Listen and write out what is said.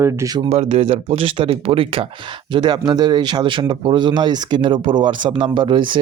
December 2025 তারিখ পরীক্ষা। যদি আপনাদের এই সাজেশনটা প্রয়োজন হয়, স্ক্রিনের উপর হোয়াটসঅ্যাপ নাম্বার রয়েছে।